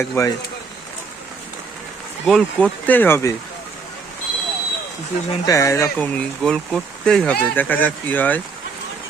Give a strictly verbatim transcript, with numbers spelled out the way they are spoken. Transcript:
ভাই, গোল করতেই হবে। সিচুয়েশনটা এরকমই, গোল করতেই হবে। দেখা যাক কি হয়।